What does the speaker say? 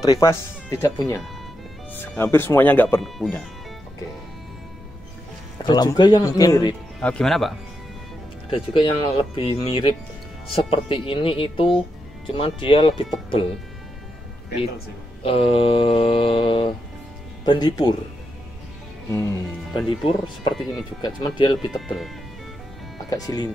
Trifas tidak punya. Hampir semuanya nggak punya. Oke. Ada juga yang mirip. Oh, gimana Pak? Ada juga yang lebih mirip seperti ini itu, cuman dia lebih tebel. Bandipur. Bandipur seperti ini juga, cuman dia lebih tebel, agak silinder.